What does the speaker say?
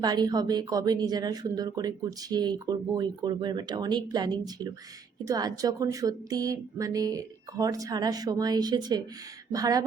বাড়ি হবে, কবে নিজেরা সুন্দর করে গুছিয়ে এই করবো ওই করবো, এরকম একটা অনেক প্ল্যানিং ছিল। কিন্তু আজ যখন সত্যি মানে ঘর ছাড়ার সময় এসেছে, ভাড়া।